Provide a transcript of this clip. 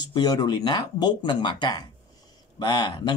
Spirulina បូកនឹងម៉ាកាបាទនឹង។